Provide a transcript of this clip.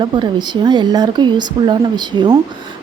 போகிற விஷயம் எல்லாருக்கும் யூஸ்ஃபுல்லான விஷயம்.